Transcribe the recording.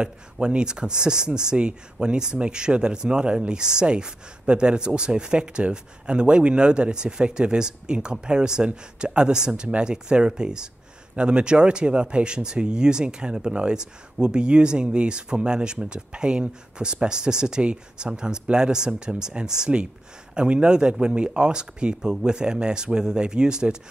One needs consistency, one needs to make sure that it's not only safe, but that it's also effective. And the way we know that it's effective is in comparison to other symptomatic therapies. Now, the majority of our patients who are using cannabinoids will be using these for management of pain, for spasticity, sometimes bladder symptoms, and sleep. And we know that when we ask people with MS whether they've used it,